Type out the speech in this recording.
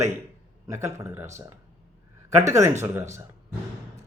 நக்கல் பண்ணுகிறார் சார், கட்டுக்கதைன்னு சொல்கிறார் சார்.